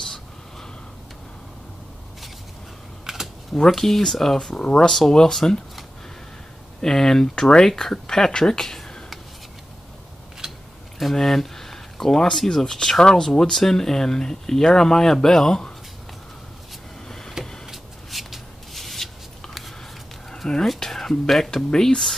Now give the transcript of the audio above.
Rookies of Russell Wilson and Dre Kirkpatrick. And then glossies of Charles Woodson and Yeremiah Bell. Alright, back to base.